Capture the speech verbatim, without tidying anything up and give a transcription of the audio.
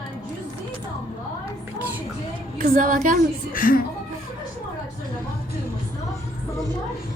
Cüzi zamlar sadece Kıza bakar mısın? Ama toplu taşıma araçlarına baktığımızda zamlar.